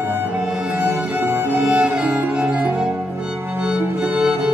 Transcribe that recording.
(no speech)